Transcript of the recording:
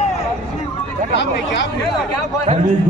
Service.